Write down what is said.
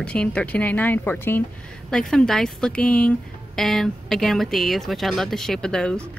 $13.99, 14, like some dice looking, and again with these, which I love the shape of those.